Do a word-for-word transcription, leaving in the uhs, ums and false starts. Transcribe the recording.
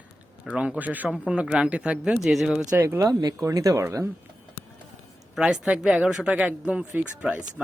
রং কষের সম্পূর্ণ গ্যারান্টি থাকবে, যে যেভাবে চাই এগুলো মেক করে নিতে পারবেন। প্রাইস থাকবে এগারোশো টাকা, একদম ফিক্সড প্রাইস।